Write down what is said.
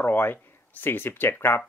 2547 ครับ